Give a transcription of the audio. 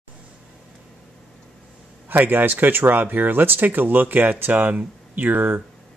Hi guys, Coach Rob here. Let's take a look at your